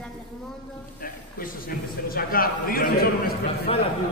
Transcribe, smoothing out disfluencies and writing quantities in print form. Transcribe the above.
Del mondo. Questo sempre se lo sa Carlo, io non sono un esperto.